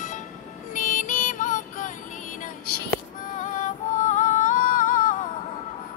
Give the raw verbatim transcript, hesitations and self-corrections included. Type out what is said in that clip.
Nini mokolni naisingma.